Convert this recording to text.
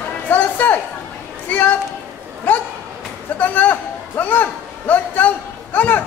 Selesai. Siap. Gerak. Setengah lengan loncang kanan.